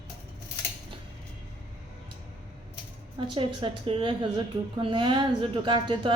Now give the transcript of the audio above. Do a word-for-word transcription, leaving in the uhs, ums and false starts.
আচ্ছা, এক সাইড করে রেখে যেটুকুনে যেটুকু কাটে তো।